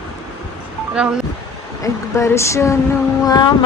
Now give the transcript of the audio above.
রাহুল একবার শোনো।